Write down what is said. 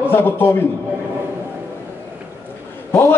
Za Gotovinu. Ovo